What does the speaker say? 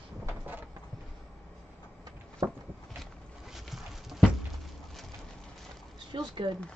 This feels good.